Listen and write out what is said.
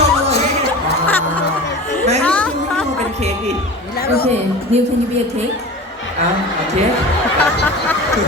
ไม่พี่นิวเป็นเค้กดิ Okay, New, can you be a cake? เอาโอเค.